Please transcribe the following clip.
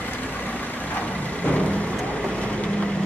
(no speech)